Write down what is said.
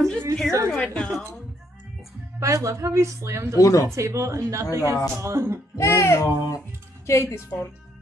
I'm just paranoid now. But I love how we slammed on Uno. The table and nothing has fallen. Uno. Katie's fault.